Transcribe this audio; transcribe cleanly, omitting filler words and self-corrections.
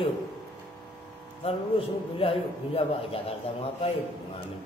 Yuk. Ntar lulus mau pindah yuk, pindah Pak ke Jakarta, mau ngapain? Ngamen.